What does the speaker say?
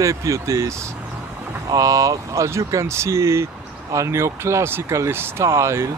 Deputies. As you can see, a neoclassical style.